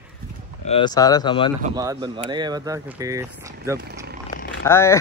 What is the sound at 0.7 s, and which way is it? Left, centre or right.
Speech, centre.